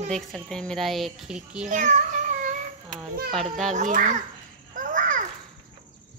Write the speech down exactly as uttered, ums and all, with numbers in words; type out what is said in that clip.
देख सकते हैं मेरा एक खिड़की है और पर्दा भी है।